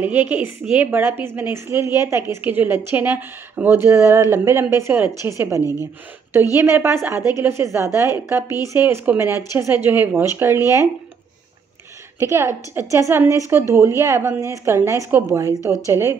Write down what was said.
ये कि ये बड़ा पीस मैंने इसलिए लिया है ताकि इसके जो लच्छे ना वो जो ज़रा लंबे लंबे से और अच्छे से बनेंगे। तो ये मेरे पास आधा किलो से ज़्यादा का पीस है, इसको मैंने अच्छे से जो है वॉश कर लिया है, ठीक है। अच्छा सा हमने इसको धो लिया। अब हमने करना है इसको बॉयल। तो चले।